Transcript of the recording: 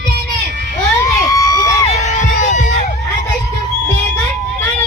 All right, ಇದರ ಪ್ರತಿಫಲ ಆದಷ್ಟು ಬೇಗ.